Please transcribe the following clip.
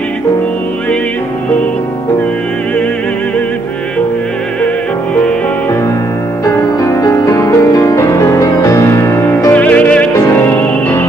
Kuivu kyyneleeni. Menet.